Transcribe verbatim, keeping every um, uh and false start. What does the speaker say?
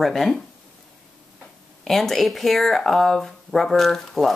Ribbon, and a pair of rubber gloves.